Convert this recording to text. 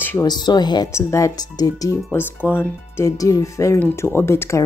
He was so hurt that Daddy was gone. Daddy referring to Obert.